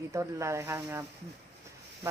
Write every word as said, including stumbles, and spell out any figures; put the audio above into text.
ต้นหลายๆครั้งครับ